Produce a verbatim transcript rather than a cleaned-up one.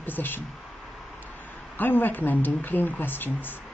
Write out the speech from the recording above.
Position. I'm recommending clean questions.